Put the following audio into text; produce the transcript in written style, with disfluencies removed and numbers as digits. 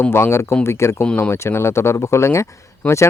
வாங்கறக்கும் விற்கிறக்கும் நம்ம சேனலை தொடர்பு கொள்ளுங்கள். நம்ம சேனல்.